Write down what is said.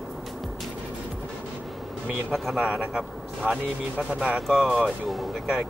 มีนพัฒนานะครับ สถานีมีนพัฒนาก็อยู่ใกล้ๆ